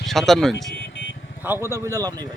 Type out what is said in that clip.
57 ইঞ্চি। খাওয়া কথা বলে লাভ নেই ভাই।